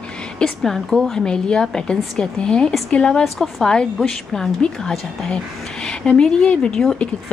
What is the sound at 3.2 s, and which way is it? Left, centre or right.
A woman's voice, centre.